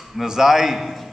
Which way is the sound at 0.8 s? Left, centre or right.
Centre.